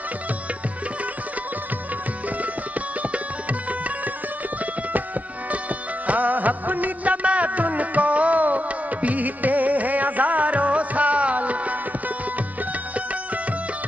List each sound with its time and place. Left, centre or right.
3.0 s sitar: right
5.5 s music: right
12.9 s music: right